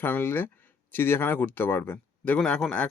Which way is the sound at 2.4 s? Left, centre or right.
Centre.